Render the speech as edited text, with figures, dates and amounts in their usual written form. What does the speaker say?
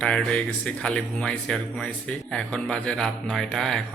Tired হয়ে গেছি, খালি ঘুমাইছি আর ঘুমাইছি। এখন বাজে রাত 9টা। এখন।